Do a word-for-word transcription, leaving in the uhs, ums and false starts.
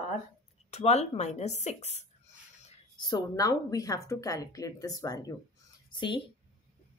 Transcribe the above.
Are twelve minus six. So now we have to calculate this value. See,